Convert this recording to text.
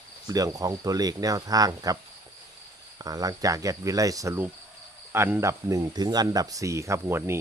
เรื่องของตัวเลขแนวทางครับ หลังจากแอดวิไลสรุป อันดับ 1 ถึงอันดับ 4 ครับงวดนี้